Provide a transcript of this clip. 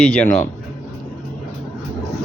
যেন।